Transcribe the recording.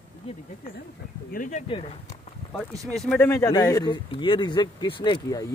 ये रिजेक्टेड है ना सर, ये रिजेक्टेड है और इसमें डैमेज ज़्यादा है। ये रिजेक्ट किसने किया?